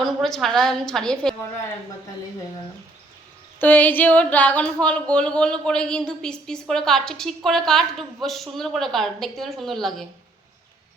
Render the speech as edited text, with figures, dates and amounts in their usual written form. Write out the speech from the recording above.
করে ছাড়িয়ে ফেলে করো আর একবার, তাহলেই হয়ে গেল। তো এই যে ও ড্রাগন ফল গোল গোল করে কিন্তু পিস পিস করে কাটছে। ঠিক করে কাট, একটু সুন্দর করে কাট, দেখতে যেন সুন্দর লাগে।